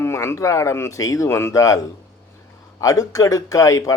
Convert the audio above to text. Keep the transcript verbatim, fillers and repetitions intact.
அன்றாடம் செய்து வந்தால் அடுக்கடுக்காய் பல.